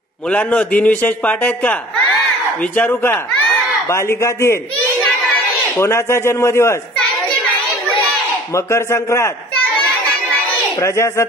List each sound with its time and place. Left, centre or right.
0.3 s a man's voice: centre
3.9 s speech: left
5.8 s speech: left
8.5 s speech: left
10.8 s speech: left